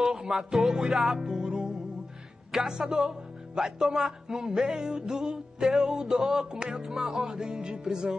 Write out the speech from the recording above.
Matou o Irapuru. Caçador vai tomar no meio do teu documento uma ordem de prisão.